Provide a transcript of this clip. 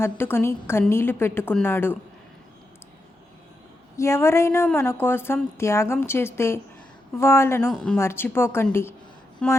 హత్తుకుని కన్నీళ్లు పెట్టుకున్నాడు. ఎవరైనా మన కోసం త్యాగం చేస్తే వాళ్ళను మర్చిపోకండి.